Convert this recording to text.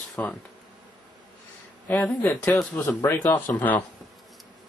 Fun. Hey, I think that tail's supposed to break off somehow.